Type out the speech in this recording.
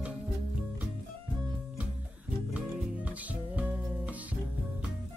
Prinsesa.